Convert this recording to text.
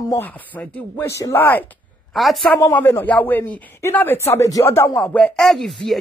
Her friend the way she like. A tama ọmwa vbene ọ ya ru emwi. I na vbe tama the other one wẹ, ẹ ghi viẹ.